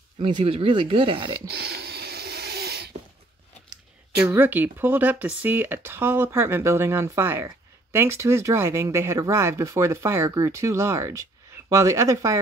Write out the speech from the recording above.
It means he was really good at it. The rookie pulled up to see a tall apartment building on fire. Thanks to his driving, they had arrived before the fire grew too large. While the other